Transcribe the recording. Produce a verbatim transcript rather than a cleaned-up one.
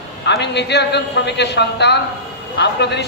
আমি নিজে একজন শ্রমিকের সন্তান, আপনাদের।